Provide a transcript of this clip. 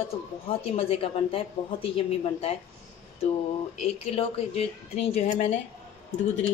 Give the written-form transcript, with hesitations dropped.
तो बहुत ही मज़े का बनता है, बहुत ही यम्मी बनता है। तो 1 किलो के जितनी जो है मैंने दूध।